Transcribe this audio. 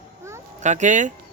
কাকে?